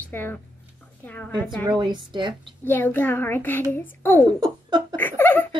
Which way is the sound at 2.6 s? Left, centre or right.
Centre.